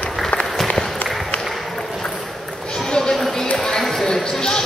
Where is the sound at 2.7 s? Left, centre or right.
Left.